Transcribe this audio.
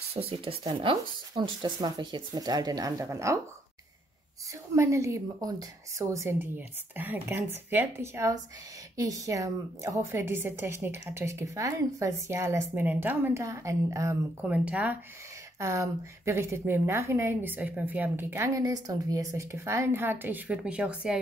So sieht das dann aus und das mache ich jetzt mit all den anderen auch. So, meine Lieben, und so sehen die jetzt ganz fertig aus. Ich hoffe, diese Technik hat euch gefallen. Falls ja, lasst mir einen Daumen da, einen Kommentar. Berichtet mir im Nachhinein, wie es euch beim Färben gegangen ist und wie es euch gefallen hat. Ich würde mich auch sehr